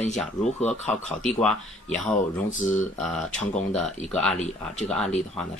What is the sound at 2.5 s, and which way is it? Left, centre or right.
Speech, left.